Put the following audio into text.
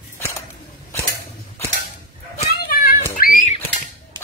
Okay.